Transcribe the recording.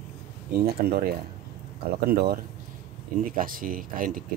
Ininya kendor ya. Kalau kendor ini dikasih kain dikit.